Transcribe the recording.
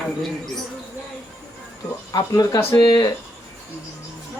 তো আপনার কাছে।